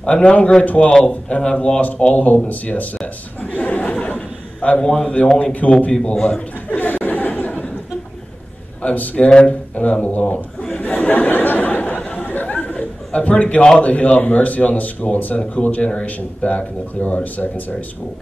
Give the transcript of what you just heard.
I'm now in grade 12 and I've lost all hope in CSS. I'm one of the only cool people left. I'm scared and I'm alone. I pray to God that He'll have mercy on the school and send a cool generation back into Clearwater Secondary School.